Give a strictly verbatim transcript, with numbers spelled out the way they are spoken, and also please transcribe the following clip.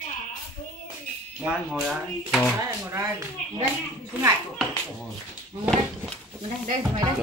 Đây, ngồi đây. Rồi. Đây, ngồi đây. Ngồi đây, xuống lại. Ngồi đây, ngồi đây, đây, ngồi đây.